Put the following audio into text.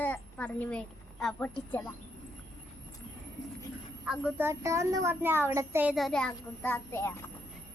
പറഞ്ഞ് പൊട്ടിച്ചതാ. അങ്കുത്താത്ത എന്ന് പറഞ്ഞ അവിടുത്തെ ഏതൊരു അങ്കുത്താത്തയാ.